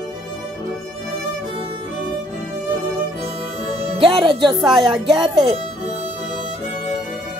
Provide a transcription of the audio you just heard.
Get it, Josiah, get it.